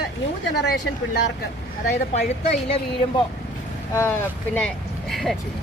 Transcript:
New generation പിള്ളേർക്ക്, അതായത് പഴുത്ത ഇല വീഴുമ്പോൾ പിന്നെ.